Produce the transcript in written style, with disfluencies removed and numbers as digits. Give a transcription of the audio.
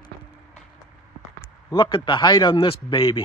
Look at the height on this baby.